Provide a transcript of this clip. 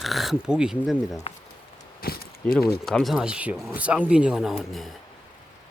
참 보기 힘듭니다. 여러분 감상하십시오. 쌍비녀가 나왔네.